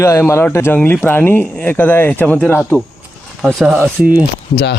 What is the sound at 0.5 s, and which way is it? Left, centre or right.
Speech, left.